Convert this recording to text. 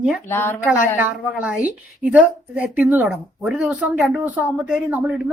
ലാർവകളായി ഇത് തിന്നു തുടങ്ങും. ഒരു ദിവസം 2 ദിവസം ആകുമ്പോഴത്തേനും നമ്മൾ ഇടുന്ന.